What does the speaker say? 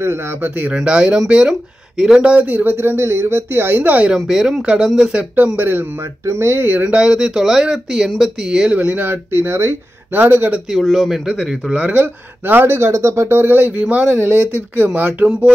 42,000 பேரும், 2022இல் 25,000 பேரும், கடந்த செப்டம்பரில் மட்டுமே 2,987 வெளிநாட்டினரை நாடு கடத்தியுள்ளோம் என்று தெரிவித்துள்ளார்கள். நாடு கடத்தப்பட்டவர்களை விமான நிலையத்திற்கு மாற்றும்.